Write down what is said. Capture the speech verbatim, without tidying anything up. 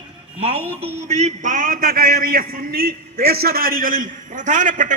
മൗദൂദി ബാധ കയറിയ സുന്നി വേഷധാരികളിൽ പ്രധാനപ്പെട്ട.